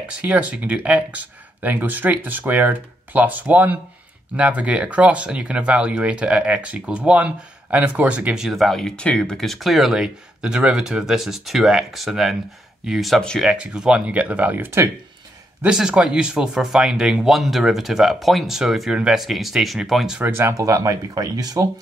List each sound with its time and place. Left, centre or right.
0.2 s speech: centre
8.4 s speech: centre; by 14.8 s right
15.7 s speech: centre
20.2 s speech: right
20.5 s speech: right
21.1 s speech: right